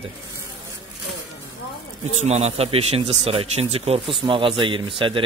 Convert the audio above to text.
3 manata 5-ci sıra, 2-ci korpus, mağaza 20. Sədr.